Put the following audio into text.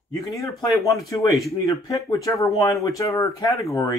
You can either play it one of two ways. You can either pick whichever one, whichever category.